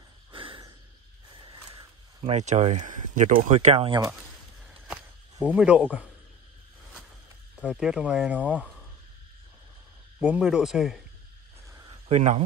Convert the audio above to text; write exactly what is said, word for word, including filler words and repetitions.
Hôm nay trời nhiệt độ hơi cao anh em ạ, bốn mươi độ cơ. Thời tiết hôm nay nó bốn mươi độ C, hơi nóng.